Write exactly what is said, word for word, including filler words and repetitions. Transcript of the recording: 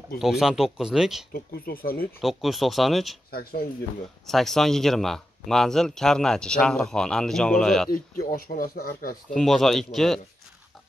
To'qson to'qqizlik to'qqiz yuz to'qson uch to'qqiz yuz to'qson uch sakson yigirma. Sakson yigirma. Manzil Karnachi, Shahrixon, Andijon viloyati. Ikki oshxonasining orqasida. Qumbozor ikki.